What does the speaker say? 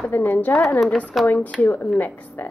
Of the Ninja, and I'm just going to mix this.